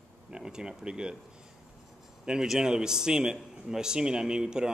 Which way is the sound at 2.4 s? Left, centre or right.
Centre.